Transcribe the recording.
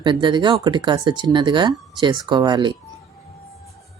పెద్దదిగా, ఒకటి కాస్త చిన్నదిగా చేసుకోవాలి.